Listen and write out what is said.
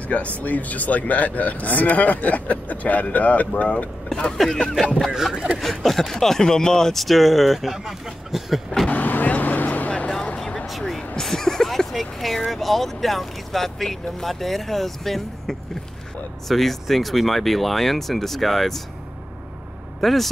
He's got sleeves just like Matt does. I know. Chatted up, bro. I fit in nowhere. I'm a monster. Welcome to my donkey retreat. I take care of all the donkeys by feeding them my dead husband. So he thinks we might be lions in disguise. That is